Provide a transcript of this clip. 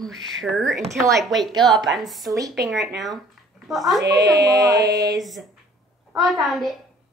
Sure, until I wake up. I'm sleeping right now. But I'm kind of lost. Oh, I found it.